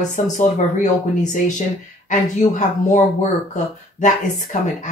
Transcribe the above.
Some sort of a reorganization, and you have more work that is coming.